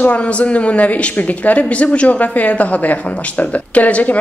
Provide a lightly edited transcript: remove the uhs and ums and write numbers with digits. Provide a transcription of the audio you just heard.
Larımızın nümunəvi işbirlikləri bizi bu coğrafiyaya daha da yaxınlaşdırdı. Gələcək.